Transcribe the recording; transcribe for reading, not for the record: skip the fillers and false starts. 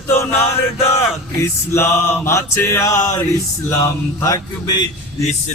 চেতনার ডাক, ইসলাম আছে আর ইসলাম থাকবে।